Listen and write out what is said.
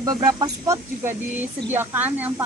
Beberapa spot juga disediakan yang